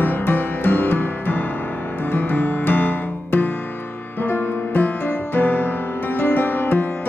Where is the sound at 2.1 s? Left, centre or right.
Left.